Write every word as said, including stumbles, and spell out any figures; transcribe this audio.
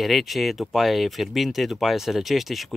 E rece, după aia e fierbinte, după aia se răcește și cu